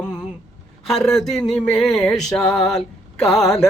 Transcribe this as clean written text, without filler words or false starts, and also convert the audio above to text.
ഹരതി നിമേഷാൽ കാല.